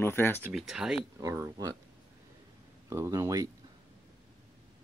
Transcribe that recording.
Know if it has to be tight or what, but we're gonna wait.